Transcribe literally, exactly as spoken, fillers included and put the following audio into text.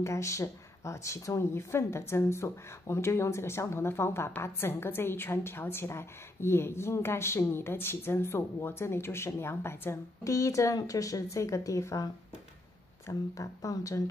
该是呃其中一份的针数。我们就用这个相同的方法，把整个这一圈挑起来，也应该是你的起针数。我这里就是两百针。第一针就是这个地方，咱们把棒针。